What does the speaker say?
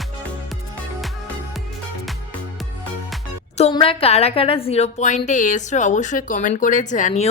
তোমরা কারা কারা জিরো পয়েন্টে এসছো অবশ্যই কমেন্ট করে জানিও।